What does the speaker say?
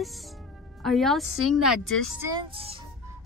Are y'all seeing that distance?